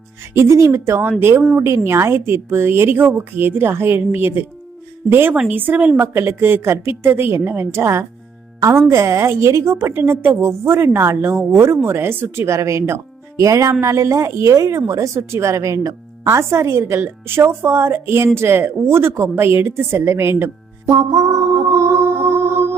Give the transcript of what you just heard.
இது நிமித்தம் தேவனுடைய நியாய தீர்ப்பு எரிகோவுக்கு எதிராக எழும்பியது. தேவன் இஸ்ரவேல் மக்களுக்கு கற்பித்தது என்னவென்றால், அவங்க எரிகோ பட்டணத்தை ஒவ்வொரு நாளும் ஒரு முறை சுற்றி வர வேண்டும். 7ஆம் நாளில 7 முறை சுற்றி வர வேண்டும். ஆசாரியர்கள் ஷோஃபார் என்ற ஊது கொம்பை எடுத்து செல்ல வேண்டும்.